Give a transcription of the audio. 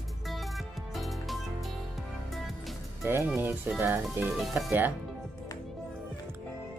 Oke, ini sudah diikat ya.